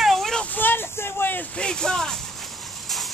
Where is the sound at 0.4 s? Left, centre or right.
Left.